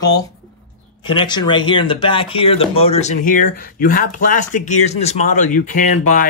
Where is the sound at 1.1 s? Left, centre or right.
Centre.